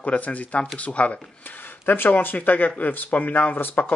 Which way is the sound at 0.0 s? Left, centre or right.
Left.